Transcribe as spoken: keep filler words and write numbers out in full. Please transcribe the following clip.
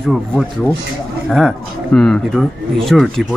নিজৰ ভোটটো হা এইটো নিজৰ দিব।